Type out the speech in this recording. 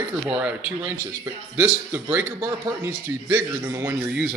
Breaker bar out of 2 wrenches, but the breaker bar part needs to be bigger than the one you're using.